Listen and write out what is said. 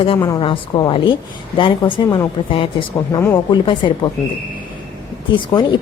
మనం రాసుకోవాలి. దానికోసమే మనం ఇప్పుడు తయారు చేసుకుంటున్నాము. ఒక ఉల్లిపాయ సరిపోతుంది. తీసుకొని.